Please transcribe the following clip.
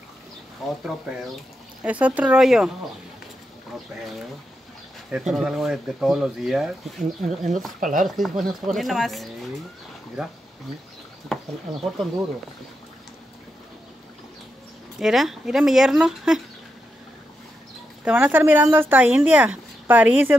Otro pedo. Es otro rollo. No, otro pedo. Esto no es algo de todos los días. En otras palabras, ¿qué dijo en otras palabras? Mira nomás. Sí, mira. A lo mejor tan duro. Mira, mira mi yerno. Te van a estar mirando hasta India, París.